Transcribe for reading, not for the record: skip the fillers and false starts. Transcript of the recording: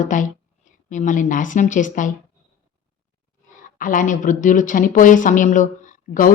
మిమ్మల్ని నాశనం చేస్తాయి. అలానే వృద్ధులు చనిపోయే సమయంలో.